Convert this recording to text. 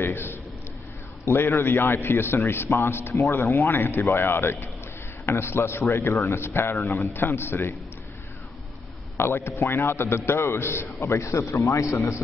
Later, the IP is in response to more than one antibiotic and it's less regular in its pattern of intensity. I'd like to point out that the dose of azithromycin is